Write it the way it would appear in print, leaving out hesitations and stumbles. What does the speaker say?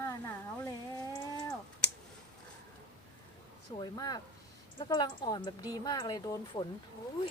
หนาวแล้ว สวยมาก แล้วกำลังอ่อนแบบดีมากเลยโดนฝนโอ้ย